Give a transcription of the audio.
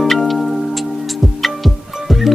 (no speech)